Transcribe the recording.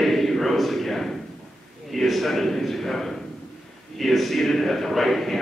He rose again. He ascended into heaven. He is seated at the right hand.